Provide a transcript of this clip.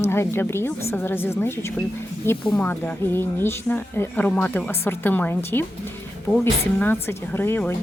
Гель для брів, все зараз зі знижечкою. І помада гігієнічна, аромати в асортименті по 18 гривень.